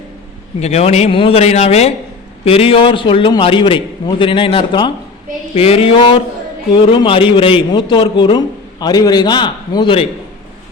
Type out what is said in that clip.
இங்கே கவனி, மூதுரைனாவே பெரியோர் சொல்லும் அறிவுரை. மூதுரைனா என்ன அர்த்தம்? பெரியோர் கூறும் அறிவுரை, மூத்தோர் கூறும் அறிவுரை தான் மூதுரை.